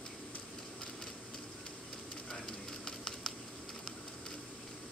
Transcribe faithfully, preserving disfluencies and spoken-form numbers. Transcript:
Friendly.